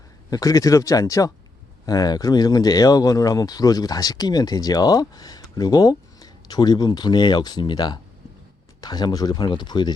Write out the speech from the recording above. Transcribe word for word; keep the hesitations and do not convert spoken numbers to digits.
그렇게 더럽지 않죠? 예, 그러면 이런 건 이제 에어건으로 한번 불어주고 다시 끼면 되죠. 그리고 조립은 분해의 역수입니다. 다시 한번 조립하는 것도 보여드릴게요.